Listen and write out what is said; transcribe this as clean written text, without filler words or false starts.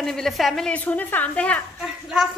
Villa Families hundefarm, det her. Lars.